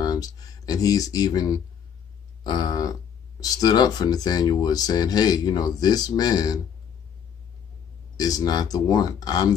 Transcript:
And he's even stood up for Nathaniel Wood, saying, hey, you know, this man is not the one. I'm